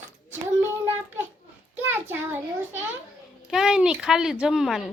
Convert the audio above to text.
જમીન આપણે ક્યાં જવાનું છે? ક્યાંય નહીં, ખાલી જમવાનું.